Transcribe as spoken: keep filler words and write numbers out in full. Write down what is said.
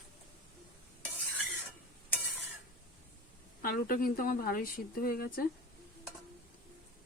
আলুটা কিন্তু আমার ভালোই সিদ্ধ হয়ে গেছে।